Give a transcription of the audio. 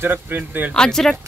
Ajrak print. Ajrak.